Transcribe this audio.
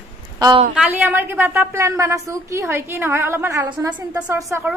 কালি আমাৰ কিবা এটা প্লেন বনাইছো, কি হয় কি নহয় অলপমান আলোচনা চিন্তা চৰ্চা কৰো।